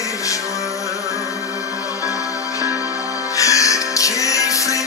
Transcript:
João, que enfrentou.